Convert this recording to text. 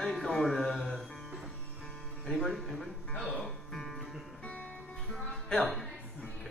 I ain't going to... Anybody? Anybody? Hello. Hell.